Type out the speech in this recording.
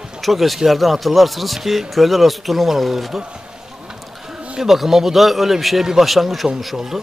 Çok eskilerden hatırlarsınız ki köyler arası turnuvalar olurdu. Bir bakıma bu da öyle bir şeye bir başlangıç olmuş oldu.